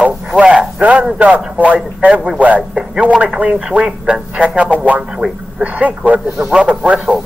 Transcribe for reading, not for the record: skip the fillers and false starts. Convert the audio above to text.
Flair. Dirt and dust flies everywhere. If you want a clean sweep, then check out the One Sweep. The secret is the rubber bristles.